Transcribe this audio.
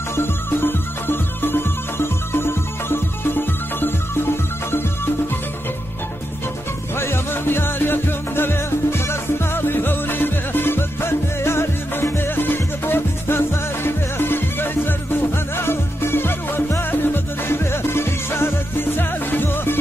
من یاریەکەم دەوێ کە دەستماڵی هەوری بێ، بەتەنێ یاری من بێ، بۆ بیستەزاری بێ، زەی زەرگ و هەناوم هەروەتاری مەغریبێ، ئیشارەتی چاوی تۆ.